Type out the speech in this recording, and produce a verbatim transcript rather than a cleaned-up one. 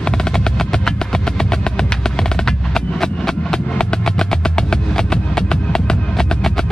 (no speech)